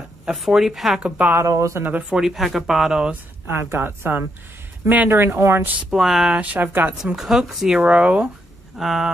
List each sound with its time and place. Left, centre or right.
0.5 s speech: centre
1.0 s speech: centre
1.4 s speech: right
1.8 s speech: right
2.1 s speech: centre
3.4 s speech: right
5.9 s speech: centre
6.3 s speech: right
7.2 s speech: centre
7.7 s speech: centre
8.7 s speech: centre